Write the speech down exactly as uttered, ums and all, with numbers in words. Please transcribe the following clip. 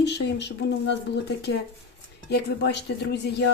Мішаємо, щоб воно у нас було таке, як ви бачите, друзі, я.